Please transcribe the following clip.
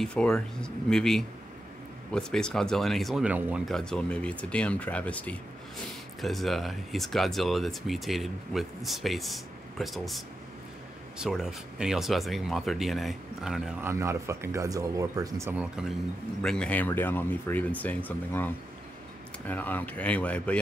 4 movie with Space Godzilla in it. He's only been in one Godzilla movie. It's a damn travesty because he's Godzilla that's mutated with space crystals, sort of. And he also has, I think, Mothra DNA. I don't know. I'm not a fucking Godzilla lore person. Someone will come in and bring the hammer down on me for even saying something wrong. And I don't care anyway, but yeah.